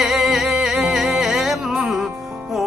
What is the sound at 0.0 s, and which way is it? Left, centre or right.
Music, centre.